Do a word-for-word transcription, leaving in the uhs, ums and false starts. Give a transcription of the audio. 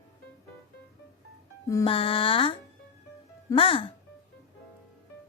Ma, ma.